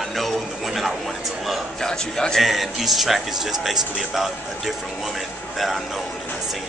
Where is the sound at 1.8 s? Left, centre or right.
Centre.